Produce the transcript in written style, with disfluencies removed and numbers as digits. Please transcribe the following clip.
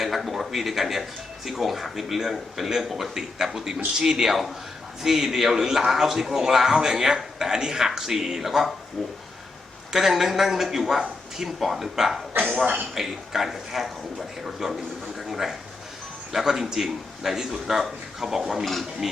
รักบงรักบี้ด้วยกันเนี่ยซี่โครงหักนี่เป็นเรื่องปกติ แต่ปกติมันซี่เดียวซี่เดียวหรือร้าวซี่โครงร้าวอย่างเงี้ย แต่อันนี้หักสี่แล้วก็โอ้ ก็ยังนั่งนึกอยู่ว่าทิ่มปอดหรือเปล่า เพราะว่าไอการกระแทกของอุบัติเหตุรถยนต์นี่มันค่อนข้างแรง แล้วก็จริงๆ ในที่สุดก็เขาบอกว่ามี